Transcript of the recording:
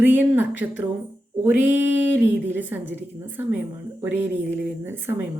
സൂര്യൻ നക്ഷത്രവും ഒരേ രീതിയിൽ സഞ്ചരിക്കുന്ന സമയമാണ്, ഒരേ രീതിയിൽ വരുന്ന സമയമാണ്.